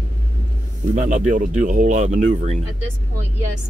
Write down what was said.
We might not be able to do a whole lot of maneuvering. At this point, yes,